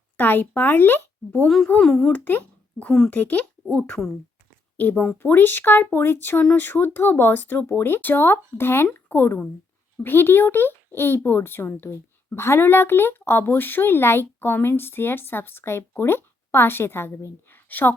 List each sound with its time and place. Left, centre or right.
0.2 s speech: left
1.5 s a woman's voice: centre; by 17.1 s left
17.5 s a sound: left